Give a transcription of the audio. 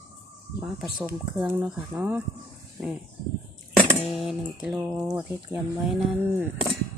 มาผสมเครื่องเนาะค่ะเนาะ นี่ ใส่ 1 กิโลที่เตรียมไว้นั่น